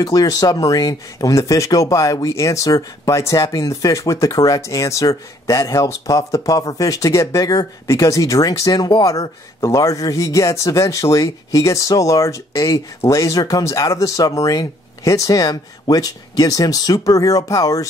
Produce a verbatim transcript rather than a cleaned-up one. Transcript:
Nuclear submarine, and when the fish go by, we answer by tapping the fish with the correct answer. That helps Puff the Pufferfish to get bigger because he drinks in water. The larger he gets, eventually, he gets so large, a laser comes out of the submarine, hits him, which gives him superhero powers.